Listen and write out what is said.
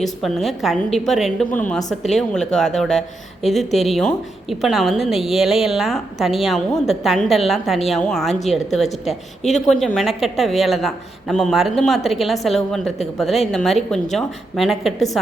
Use பண்ணுங்கள். கண்டிப்பாக 2-3 மாதத்துலேயே உங்களுக்கு அதோட இது தெரியும். இப்போ நான் வந்து இந்த இலையெல்லாம் தனியாகவும் இந்த தண்டெல்லாம் தனியாகவும் ஆஞ்சி எடுத்து வச்சுட்டேன். இது கொஞ்சம் மெனக்கெட்ட வேலை தான். நம்ம மருந்து மாத்திரைக்கெல்லாம் செலவு பண்ணுறதுக்கு பதிலாக இந்த மாதிரி கொஞ்சம் மெனக்கெட்டு.